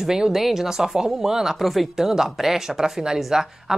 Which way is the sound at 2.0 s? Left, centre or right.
Centre.